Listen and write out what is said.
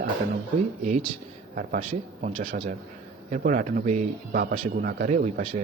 98 H R পাশে 50,000। এরপর 98 বা পাশে গুণ আকারে ওই পাশে।